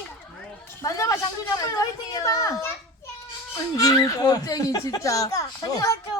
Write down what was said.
만져봐, 장준영 빨리 화이팅 해봐. 아이고, 겁쟁이 진짜. 이거 좀.